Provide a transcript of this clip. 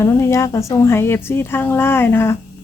นนทิยาก็ส่งให้ FC ทางไลน์นะคะ